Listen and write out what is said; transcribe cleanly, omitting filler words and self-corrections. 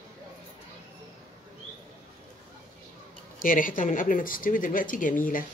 هي ريحتها من قبل ما تستوي دلوقتي جميلة.